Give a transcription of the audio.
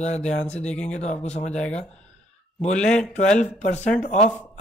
ध्यान से देखेंगे तो आपको समझ आएगा। बोले 12% ऑफ।